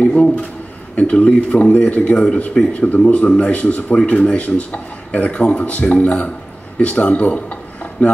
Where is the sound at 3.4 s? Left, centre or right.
Left.